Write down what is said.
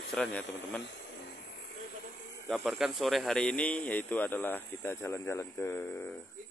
Seran ya teman-teman. Kabarkan sore hari ini yaitu adalah kita jalan-jalan ke.